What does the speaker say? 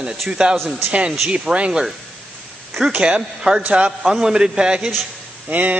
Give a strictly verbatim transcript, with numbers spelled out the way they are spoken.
The two thousand ten Jeep Wrangler Crew Cab, hardtop, unlimited package, and